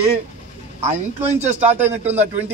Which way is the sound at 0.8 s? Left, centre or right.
Right.